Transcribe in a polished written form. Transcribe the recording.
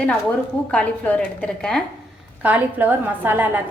நான் ஒரு பூ காலிஃப்ளவர் எடுத்திருக்கேன். காலிஃப்ளவர் மசாலா எல்லாத்தையும்.